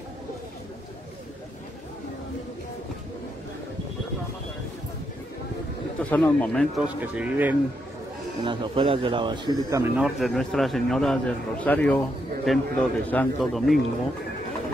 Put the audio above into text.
Estos son los momentos que se viven en las afueras de la Basílica Menor de Nuestra Señora del Rosario, Templo de Santo Domingo.